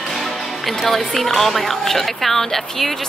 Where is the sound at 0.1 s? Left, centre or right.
Centre.